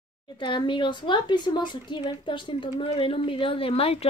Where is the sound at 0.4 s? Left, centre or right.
Left.